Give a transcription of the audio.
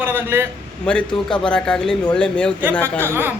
ಬರೋದಾಗ್ಲಿ. ಮರಿ ತೂಕ ಬರಕ್ಕಾಗ್ಲಿ, ಒಳ್ಳೆ ಮೇವು ತಿನ್ನಕ್ಕಾಗ್ಲಿ.